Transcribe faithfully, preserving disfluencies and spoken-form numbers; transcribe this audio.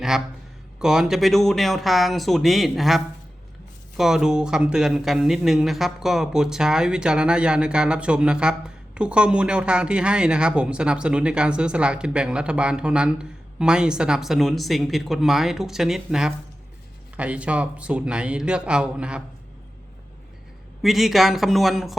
นะครับ ก่อนจะไปดูแนวทางสูตรนี้นะครับ ก็ดูคำเตือนกันนิดนึงนะครับ ก็โปรดใช้วิจารณญาณในการรับชมนะครับ ทุกข้อมูลแนวทางที่ให้นะครับ ผมสนับสนุนในการซื้อสลากกินแบ่งรัฐบาลเท่านั้น ไม่สนับสนุนสิ่งผิดกฎหมายทุกชนิดนะครับ ใครชอบสูตรไหนเลือกเอานะครับ วิธีการคำนวณ